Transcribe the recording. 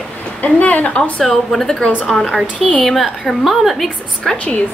And then also one of the girls on our team, her mom makes scrunchies.